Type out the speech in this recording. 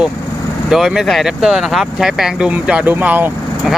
โดยไม่ใส่อะแดปเตอร์นะครับ ใช้แปรงดุมเจาะดุมเอานะค